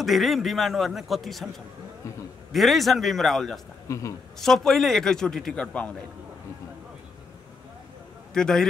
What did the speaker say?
धेरै डिमान्ड गर्ने कति छन्, धेरै छन् भीम रावल जस्ता, सबैले एकैचोटि टिकट पाउँदैन। त्यो धैर्य।